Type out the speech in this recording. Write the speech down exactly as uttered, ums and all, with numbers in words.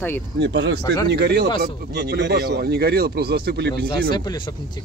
Стоит. Не, пожарка стоит, не горела, по, Не, не горело. по любасу, а не горела, просто засыпали Просто бензином. Засыпали, чтобы не текло.